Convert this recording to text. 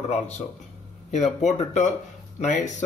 Also. இதை போட்டுட்டு nice.